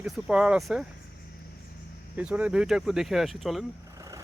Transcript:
কিছু পাহাড় আছে, পেছনের ভিউটা একটু দেখে আসি চলেন।